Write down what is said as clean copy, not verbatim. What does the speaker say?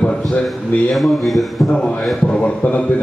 പക്ഷെ നിയമവിരുദ്ധമായ പ്രവർത്തനത്തിന്.